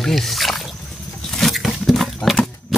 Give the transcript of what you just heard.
Guys.